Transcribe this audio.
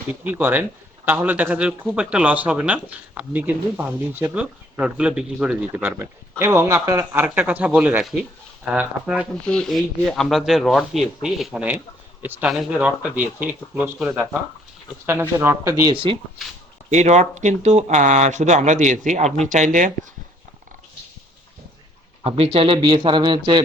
বিক্রি করেন তাহলে দেখা যাবে খুব একটা লস হবে না, আপনি কিন্তু ভাঙড়ি হিসেবেও রডগুলো বিক্রি করে দিতে পারবেন। এবং আপনার আরেকটা কথা বলে রাখি, আপনারা কিন্তু এই যে আমরা যে রড দিয়েছি এখানে স্টানে যে রডটা দিয়েছি, একটু ক্লোজ করে দেখাও, স্টানে যে রডটা দিয়েছি এই রড কিন্তু শুধু আমরা দিয়েছি, আপনি চাইলে বিএসআরএম এর যে